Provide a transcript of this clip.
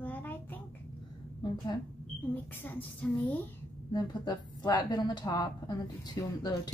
That I think. Okay. It makes sense to me. And then put the flat bit on the top and the two